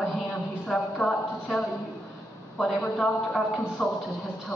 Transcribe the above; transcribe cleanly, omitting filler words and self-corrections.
Of hand. He said, I've got to tell you, whatever doctor I've consulted has told